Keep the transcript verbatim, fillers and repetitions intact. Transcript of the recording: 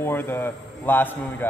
The last movie guy.